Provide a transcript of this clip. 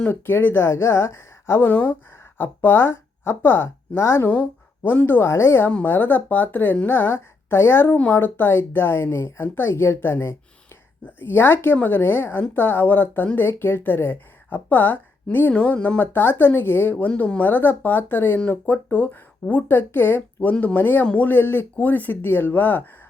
ಕೇಳಿದಾಗ ಅವನು, ಅಪ್ಪ ಅಪ್ಪ, ನಾನು ಒಂದು ಹಳೆಯ ಮರದ ಪಾತ್ರೆಯನ್ನು ತಯಾರು ಮಾಡುತ್ತಾ ಇದ್ದೇನೆ ಅಂತ ಹೇಳ್ತಾನೆ. ಯಾಕೆ ಮಗನೇ ಅಂತ ಅವರ ತಂದೆ ಕೇಳ್ತಾರೆ. ಅಪ್ಪ, ನೀನು ನಮ್ಮ ತಾತನಿಗೆ ಒಂದು ಮರದ ಪಾತ್ರೆಯನ್ನು ಕೊಟ್ಟು ಊಟಕ್ಕೆ ಒಂದು ಮನೆಯ ಮೂಲೆಯಲ್ಲಿ ಕೂರಿಸಿದ್ದೀಯಲ್ವಾ?